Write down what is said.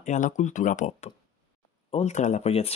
E alla cultura pop. Oltre alla proiezione.